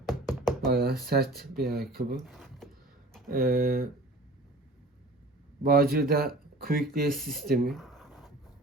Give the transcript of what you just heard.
Bayağı sert bir ayakkabı. Bağcığı da quick lace sistemi.